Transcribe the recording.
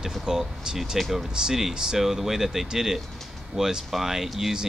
Difficult to take over the city. So the way that they did it was by using